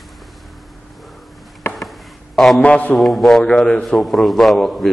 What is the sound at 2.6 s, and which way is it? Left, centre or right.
Speech, left.